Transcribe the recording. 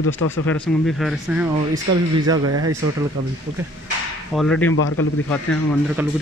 दोस्तों, आप सब खैर से, हम भी खैर से हैं। और इसका भी वीज़ा गया है इस होटल का भी। ओके, ऑलरेडी हम बाहर का लुक दिखाते हैं, हम अंदर का लुक।